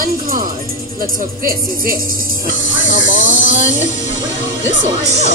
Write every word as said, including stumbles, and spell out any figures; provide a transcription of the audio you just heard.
One card. Let's hope this is it. Come on. This'll help.